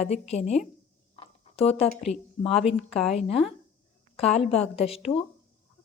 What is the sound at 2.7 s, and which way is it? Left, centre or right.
Speech, centre.